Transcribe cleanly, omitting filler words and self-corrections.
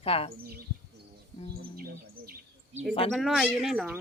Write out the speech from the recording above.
ค่ะ เห็นแต่มันลอยอยู่ในหนอง